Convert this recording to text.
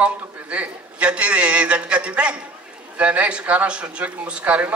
Μου το παιδί. Γιατί δεν την κατηβαίνει; Δεν έχεις κανένα σουτζούκι μουσκαρινό;